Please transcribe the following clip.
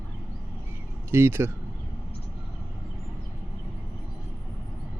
हे इथं.